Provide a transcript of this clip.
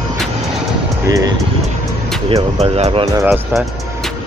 ये बाज़ार वाला रास्ता है।